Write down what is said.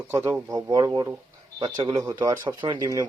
কত বড় বড় বাচ্চাগুলো হতো, আর সবসময় ডিম নিয়ে।